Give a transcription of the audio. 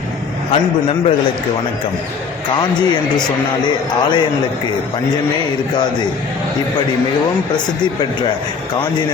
அன்பு நண்பர்களுக்கு வணக்கம். காஞ்சி என்று சொன்னாலே ஆலயங்களுக்கு பஞ்சமே இருக்காது. இப்படி மிகவும் பிரசித்தி பெற்ற காஞ்சி.